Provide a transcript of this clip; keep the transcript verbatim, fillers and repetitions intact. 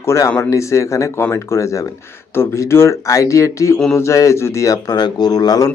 করে আমার নিচে এখানে কমেন্ট করে যাবেন। তো ভিডিওর আইডিয়াটি অনুযায়ী যদি আপনারা গরু লালন।